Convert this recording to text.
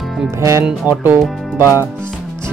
Van, auto বা।